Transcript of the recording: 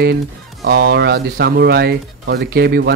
Or the Samurai or the KB.